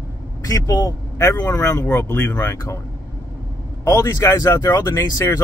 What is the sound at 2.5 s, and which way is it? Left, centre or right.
Speech, left.